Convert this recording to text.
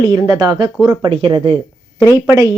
இருந்ததாக கூறப்படுகிறது. திரைப்பட.